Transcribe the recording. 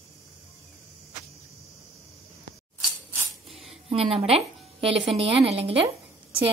അങ്ങനെ നമ്മുടെ എലിഫന്റ് യാൻ അല്ലെങ്കിൽ